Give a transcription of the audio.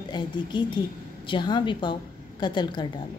अहदी की थी, जहाँ भी पाओ कत्ल कर डालो।